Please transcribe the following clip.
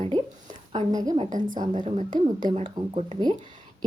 ಮಾಡಿ ಅಣ್ಣಗೆ ಮಟನ್ ಸಾಂಬಾರು ಮತ್ತು ಮುದ್ದೆ ಮಾಡ್ಕೊಂಡು ಕೊಟ್ವಿ.